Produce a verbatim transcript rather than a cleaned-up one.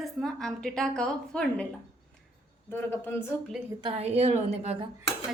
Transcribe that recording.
ना आमटी टाकावं फोडणीला. दुर्गा पण झोपली. इथं आहे येळवणे बघा.